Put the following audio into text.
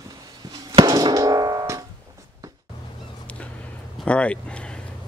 All right.